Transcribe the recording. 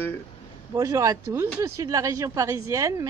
Bonjour à tous, je suis de la région parisienne.